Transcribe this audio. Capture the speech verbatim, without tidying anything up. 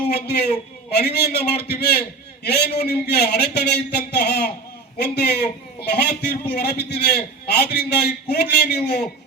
ಒಂದು ಮನವಿಯನ್ನ ಮಾಡ್ತೀವಿ. ಏನು ನಿಮ್ಗೆ ಅಡೆತಡೆ ಇದ್ದಂತಹ ಒಂದು ಮಹಾ ತೀರ್ಪು ಹೊರಬಿದ್ದಿದೆ. ಆದ್ರಿಂದ ಈ ಕೂಡಲೇ ನೀವು.